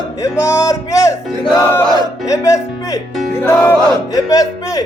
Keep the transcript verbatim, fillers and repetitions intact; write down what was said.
MRPS Zindabad. MSP Zindabad. MSP.